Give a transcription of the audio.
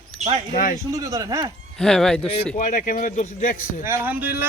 ভাই, এটা সুন্দর করে ধরেন, হ্যাঁ। হ্যাঁ ভাই, ধরছি। কয়টা ক্যামেরা ধরছি দেখছে। আলহামদুলিল্লাহ।